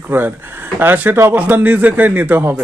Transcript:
বিক্রয়ের, সেটা অবশ্য নিজেকেই নিতে হবে।